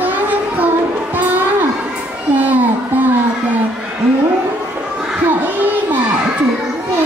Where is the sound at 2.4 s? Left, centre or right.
Right.